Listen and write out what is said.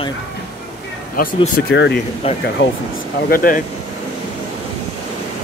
I also do security like at Whole Foods. Have a good day.